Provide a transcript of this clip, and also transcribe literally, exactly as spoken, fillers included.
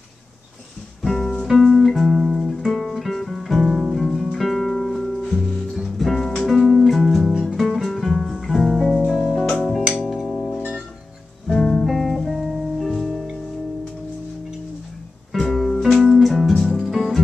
(no speech)